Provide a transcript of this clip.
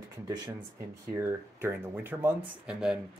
Conditions in here during the winter months, and then